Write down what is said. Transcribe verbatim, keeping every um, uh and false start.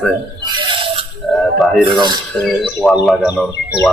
বাহিরের অংশে ওয়াল লাগানোর ওয়াল।